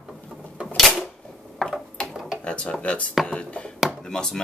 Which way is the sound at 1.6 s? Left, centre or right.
Centre.